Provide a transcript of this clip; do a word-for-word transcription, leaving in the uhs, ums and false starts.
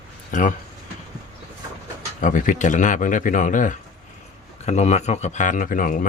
เอา เอาไปพิจารณาเบิ่งเด้อพี่น้องเด้อ คันบ่มักเฮาก็ผ่านเนาะพี่น้อง